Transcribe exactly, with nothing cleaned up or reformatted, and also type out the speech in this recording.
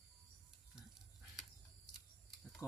ตะก